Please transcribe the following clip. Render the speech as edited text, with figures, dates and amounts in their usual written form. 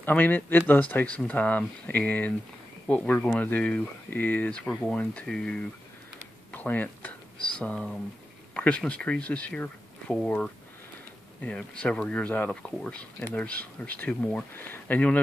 I mean, it does take some time, and what we're going to do is we're going to plant some Christmas trees this year for, you know, several years out, of course. And there's two more, and you'll